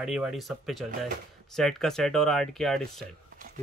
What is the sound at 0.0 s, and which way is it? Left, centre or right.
Speech, centre.